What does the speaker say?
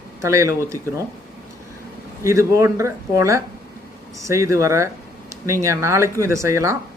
தலையில் ஊற்றிக்கணும். இது போல் செய்து வர நீங்கள் நாளைக்கும் இதை செய்யலாம்.